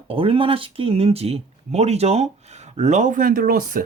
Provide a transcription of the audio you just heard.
얼마나 쉽게 잊는지. 뭘 잊어? Love and loss.